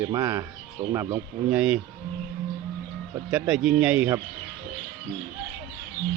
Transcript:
มาสรงน้ำหลวงปู่ใหญ่ ก็จัดได้ยิ่งใหญ่ครับ